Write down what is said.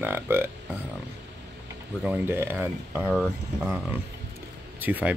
That, but we're going to add our 2,5.